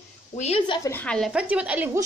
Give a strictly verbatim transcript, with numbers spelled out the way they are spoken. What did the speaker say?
ويلزق في الحلة، فانت ما تقلبهوش.